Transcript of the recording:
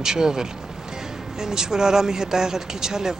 Ինչ է եղել։ Էն ինչ որ Արամի հետ ա եղել, քիչ ա, Լևոն։